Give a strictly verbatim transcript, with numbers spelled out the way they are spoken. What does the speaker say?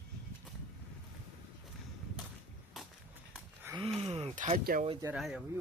હમ થાક્યા હોય ત્યારે આ વ્યૂ.